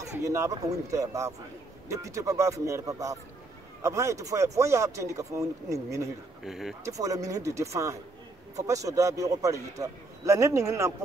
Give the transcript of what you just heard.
Fʋ ye naabã pa wilg t'a yaa baa fʋ ye, député pa baa fʋ, maire pa baa fʋ. B sã n yetɩ fo n yaa b tõe n dɩka fo ning ministre tɩ fo la ministre de défense, fo pa soda beoog pa ra yɩta la ned ning n na n.